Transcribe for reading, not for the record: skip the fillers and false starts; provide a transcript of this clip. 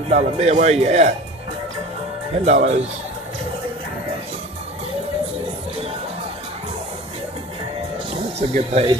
Dollar bill, where you at? $10. That's a good pay.